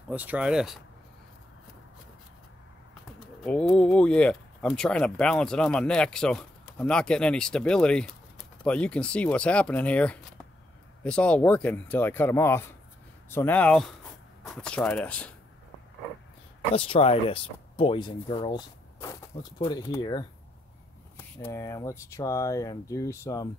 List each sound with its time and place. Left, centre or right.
0.1 s speech: centre
3.4 s speech: centre
16.7 s speech: left
19.6 s speech: centre